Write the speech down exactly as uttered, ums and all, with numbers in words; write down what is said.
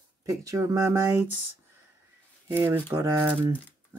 picture of mermaids. Here we've got um,